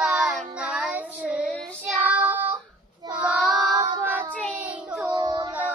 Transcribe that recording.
能实修，佛国净土。